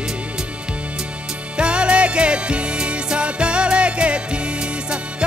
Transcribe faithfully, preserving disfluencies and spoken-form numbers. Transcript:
Tale che tisa, tale che tisa.